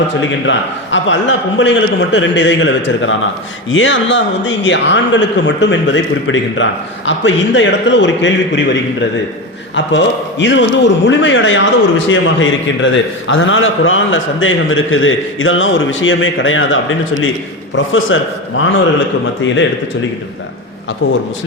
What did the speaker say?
சொல்லுகின்றான். அப்ப அல்லாஹ் பொம்பளைங்களுக்கு மட்டும் ரெண்டு இதயங்களை வச்சிருக்கிறானா? ஏன் அல்லாஹ் வந்து இங்கே ஆண்களுக்கு மட்டும் என்பதை குறிப்பிடுகின்றான்? அப்ப இந்த இடத்துல ஒரு கேள்விக்குறி வருகின்றது. அப்போ இது வந்து ஒரு முழுமையடையாத ஒரு விஷயமாக இருக்கின்றது. அதனால குர்ஆன்ல சந்தேகம் இருக்குது, இதெல்லாம் ஒரு விஷயமே கிடையாது அப்படின்னு சொல்லி ப்ரொஃபஸர் மாணவர்களுக்கு மத்தியில எடுத்து சொல்லிக்கிட்டு இருந்தார். அப்போ ஒரு முஸ்லிம்